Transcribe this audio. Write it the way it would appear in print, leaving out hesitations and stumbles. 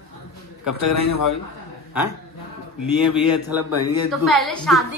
कब तक रहेंगे भाभी? हैं लिए भी है थोड़ा बहन तो पहले शादी।